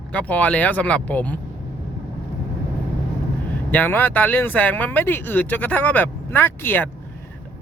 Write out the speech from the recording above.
ก็พอแล้วสำหรับผม อย่างน้อยอัตราเร่งแซงมันไม่ได้อืดจนกระทั่งว่าแบบน่าเกลียด